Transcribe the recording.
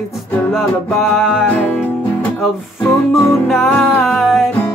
It's the lullaby of full moon night.